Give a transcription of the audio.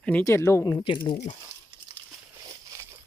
อันนี้7ลูกหนู7ลูกเนาะ